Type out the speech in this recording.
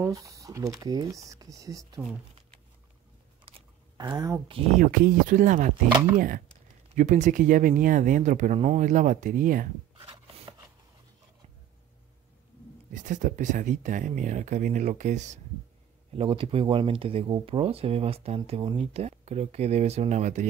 Lo que es, ¿qué es esto? Ah, ok, esto es la batería. Yo pensé que ya venía adentro, pero no, es la batería. Esta está pesadita, Mira, acá viene lo que es el logotipo igualmente de GoPro. Se ve bastante bonita. Creo que debe ser una batería.